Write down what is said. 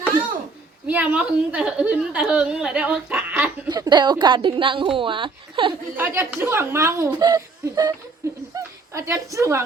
เมียมาหึงแต่หึงแต่หึงเลยได้โอกาส ได้โอกาสดึงนางหัว เขาจะช่วงเมา เขาจะช่วง